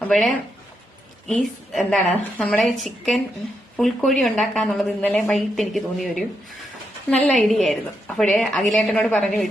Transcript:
അപ്പോഴേ ഈ എന്താണ് നമ്മുടെ ചിക്കൻ ഫുൾക്കോഴി ഉണ്ടാക്കാന്നുള്ളത് ഇന്നലെ വൈകിട്ട് എനിക്ക് തോന്നിയൊരു നല്ല ഐഡിയ ആയിരുന്നു. അപ്പോഴേ അഖിലേട്ടനോട് പറഞ്ഞു.